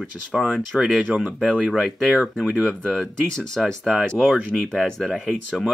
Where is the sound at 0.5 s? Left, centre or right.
Centre.